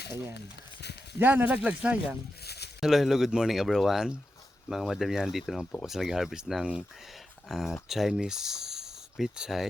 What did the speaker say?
Ayan. Yan, nalaglag, sayang. Hello, hello, good morning everyone. Mga madam yan, dito naman po ako sa nag-harvest ng Chinese pechay.